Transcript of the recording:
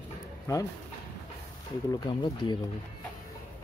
আর এগুলোকে আমরা দিয়ে দেবো।